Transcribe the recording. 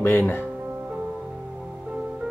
Bên này.